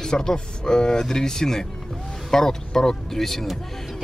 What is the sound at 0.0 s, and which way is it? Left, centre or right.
Speech, centre.